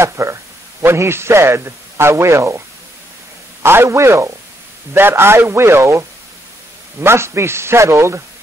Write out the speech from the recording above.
Leper when he said, I will. I will. That I will must be settled.